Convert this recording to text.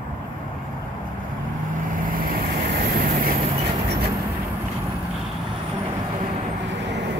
(no speech)